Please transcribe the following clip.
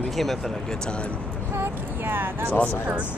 We came up at a good time. Heck yeah, that was awesome. Perfect.